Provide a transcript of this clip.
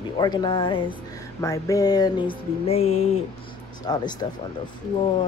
Be organized. My bed needs to be made. So all this stuff on the floor.